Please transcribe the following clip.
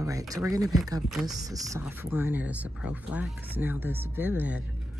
All right, so we're gonna pick up this soft one. It is a ProFlex. Now this Vivid